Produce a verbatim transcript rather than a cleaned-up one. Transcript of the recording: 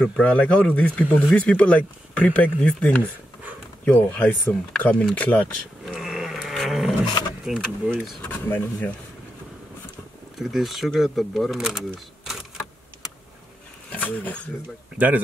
Bruh, like how do these people, do these people like pre-pack these things? Yo, Hisam, come in clutch. Thank you, boys. Mine in here. Dude, there's sugar at the bottom of this. That is